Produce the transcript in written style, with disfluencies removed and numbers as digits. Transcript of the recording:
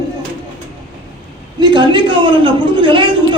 నీకు అన్ని కావాలన్నప్పుడు నువ్వు ఎలా ఎదుగుతావు?